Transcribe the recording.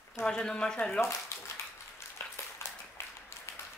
Sto facendo un macello.